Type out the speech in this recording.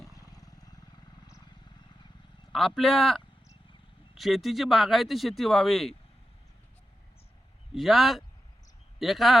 आपल्या शेतीची बागायती शेती व्हावी या एका.